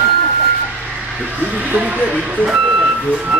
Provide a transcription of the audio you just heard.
He was pretty good. He was pretty good.